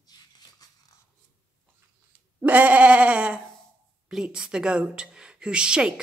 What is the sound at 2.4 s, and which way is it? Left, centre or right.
A woman's voice, centre.